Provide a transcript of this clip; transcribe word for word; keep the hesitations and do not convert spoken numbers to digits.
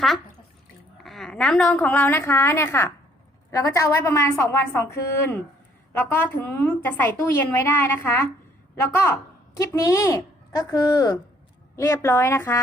คะ อ่าน้ำดองของเรานะคะเนี่ยค่ะ เราก็จะเอาไว้ประมาณ สอง วัน สอง คืน แล้วก็ถึงจะใส่ตู้เย็นไว้ได้นะคะ แล้วก็คลิปนี้ก็คือ เรียบร้อยนะคะ